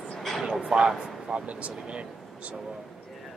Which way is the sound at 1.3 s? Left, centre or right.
Right.